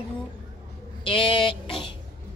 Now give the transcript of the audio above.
Eh.